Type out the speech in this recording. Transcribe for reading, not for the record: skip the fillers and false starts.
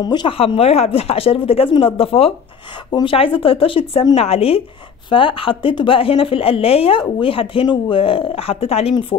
مش هحمرها عشان البوتاجاز منضفاه ومش عايزه طرطشه سمنه عليه، فحطيته بقى هنا في القلايه وهدهنه، حطيت عليه من فوق.